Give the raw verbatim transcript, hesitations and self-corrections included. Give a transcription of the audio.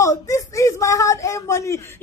This is my hard-earned money.